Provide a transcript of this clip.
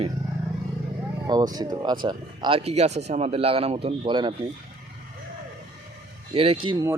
অবস্থিত। আচ্ছা, আর কি গাছ আছে আমাদের লাগানোর মতন বলেন আপনি? এটা কি?